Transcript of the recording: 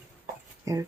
이렇게.